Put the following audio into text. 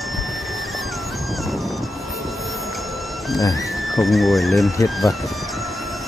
Đây, không ngồi lên hiện vật.